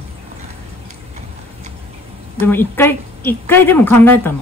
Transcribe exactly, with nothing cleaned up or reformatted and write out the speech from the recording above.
でも一回、一回でも考えたの。